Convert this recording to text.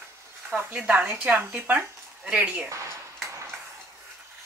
तर आपली दाण्याची आमटी पण रेडी आहे.